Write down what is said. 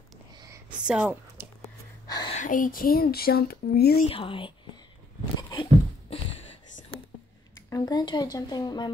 So I can jump really high. So I'm gonna try jumping with my